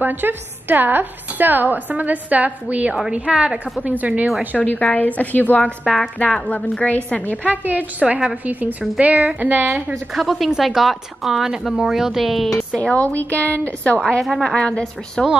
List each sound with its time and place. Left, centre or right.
0.0 s a woman's voice: right
2.9 s a woman's voice: centre
4.6 s a woman's voice: left
5.6 s a woman's voice: centre
6.9 s a woman's voice: left
7.4 s a woman's voice: right
10.1 s a woman's voice: centre
12.9 s a woman's voice: left
14.2 s a woman's voice: centre
14.5 s a woman's voice: centre